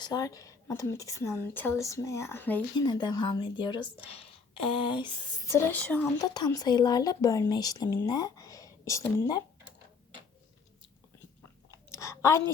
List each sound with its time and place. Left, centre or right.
0.0 s speech: centre
11.9 s chewing: centre